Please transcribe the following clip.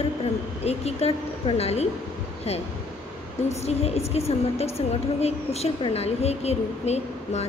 एकीकृत प्रणाली है। दूसरी है, इसके समर्थक संगठनों को एक कुशल प्रणाली है के रूप में।